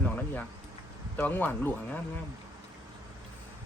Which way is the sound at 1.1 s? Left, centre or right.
Centre.